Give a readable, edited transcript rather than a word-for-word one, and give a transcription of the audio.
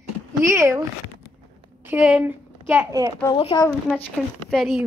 You can get it, but look how much confetti.